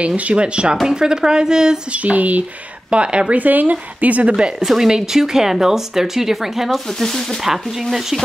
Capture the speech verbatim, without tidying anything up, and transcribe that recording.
She went shopping for the prizes. She bought everything. These are the bit. So we made two candles. They're two different candles, but this is the packaging that she got.